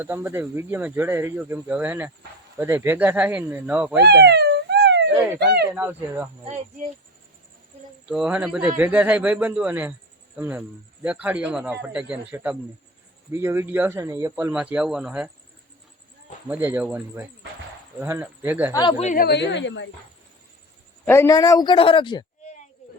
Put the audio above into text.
તમે બધા વિડીયોમાં જોડાઈ રહીજો, કેમ કે હવે હે ને બધા ભેગા થાય ને 9 વાગ્યા એ કન્ટેન આવશે. તો હે ને બધા ભેગા થાય ભાઈબંધુ અને તમને દેખાડી અમારા ફટાકિયાનું સેટઅપ ને. બીજો વિડીયો આવશે ને એપલમાંથી આવવાનો હે, મજા જ આવવાની ભાઈ. તો હે ને ભેગા થાય. એ ના ના, ઉકેડો હરક છે.